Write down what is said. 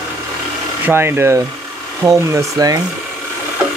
Trying to home this thing.